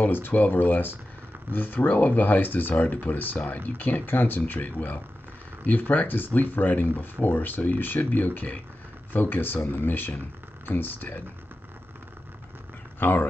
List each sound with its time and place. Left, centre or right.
0.0 s speech: left
13.0 s speech: left